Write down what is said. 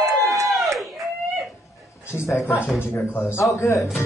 She's back there changing her clothes. Oh, good.